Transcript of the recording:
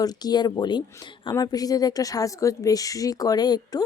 কী আর বলি, আমার পিসি যদি একটা সাজগোজ বেশি করে একটু।